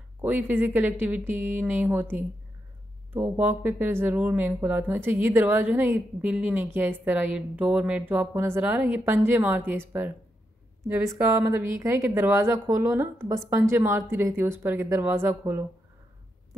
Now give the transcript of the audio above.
कोई physical activity नहीं होती। तो वॉक पे फिर ज़रूर मैं इनको लाती हूँ। अच्छा, ये दरवाज़ा जो है ना, ये बिल्ली ने किया इस तरह, ये डोर मेट जो आपको नज़र आ रहा है, ये पंजे मारती है इस पर। जब इसका मतलब ये कहे कि दरवाज़ा खोलो ना, तो बस पंजे मारती रहती है उस पर कि दरवाज़ा खोलो।